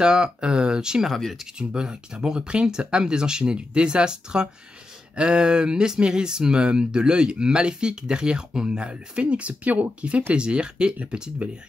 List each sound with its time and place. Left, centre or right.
0.0 s speech: centre
1.1 s speech: centre
1.6 s speech: centre